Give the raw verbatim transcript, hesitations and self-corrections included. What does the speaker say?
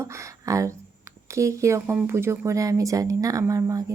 আর কে কীরকম পুজো করে আমি জানি না, আমার মা।